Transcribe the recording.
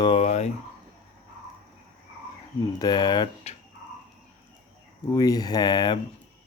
That we have.